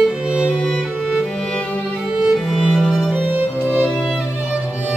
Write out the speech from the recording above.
(no speech)